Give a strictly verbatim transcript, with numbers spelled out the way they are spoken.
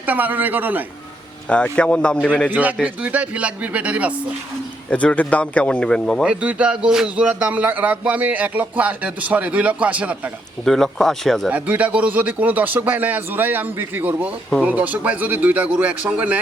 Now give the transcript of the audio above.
একটা মারুর রেকর্ডও নাই। আহ, কেমন দাম নেবেন এই জোড়াটির? দুইটাই ফিলাকবির ব্যাটারি বাচ্চা। এই জোড়াটির দাম কেমন নেবেন মামা? এই দুইটা গরু জোড়ার দাম লা- রাখবো আমি এক লক্ষ সরি দুই লক্ষ আশি হাজার টাকা। দুই লক্ষ আশি হাজার। আর দুইটা গরু যদি কোনো দর্শক ভাই নেয়, আর জোড়াই আমি বিক্রি করবো। কোনো দর্শক ভাই যদি দুইটা গরু একসঙ্গে নেয়।